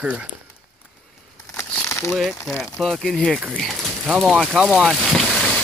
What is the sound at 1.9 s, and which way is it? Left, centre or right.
Crumpling, left.